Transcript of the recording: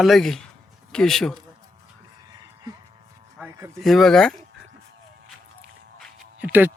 आलं की केशव, हे बघा. टच.